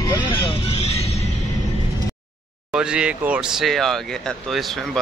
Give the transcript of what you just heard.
और जी एक और से आ गया तो इसमें।